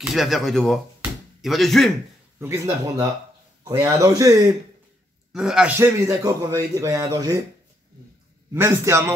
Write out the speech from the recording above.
Qu'est-ce qu'il va faire quand il te voit? Il va te tuer. Donc qu'est-ce qu'on apprend là? Quand il y a un danger, même Hachem il est d'accord qu'en vérité, quand il y a un danger, même si t'es un